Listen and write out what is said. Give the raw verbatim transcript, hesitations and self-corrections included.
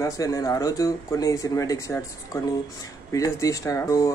So నేను ఆ రోజు కొన్ని సినిమాటిక్ షాట్స్, కొన్ని వీడియోస్ తీసిన. సో.